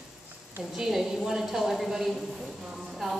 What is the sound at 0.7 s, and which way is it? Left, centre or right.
Speech, centre.